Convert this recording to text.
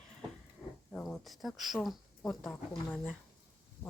От, так що, отак у мене.